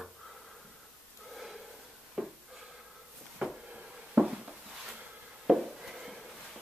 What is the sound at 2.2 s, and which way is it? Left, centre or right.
Wood, centre.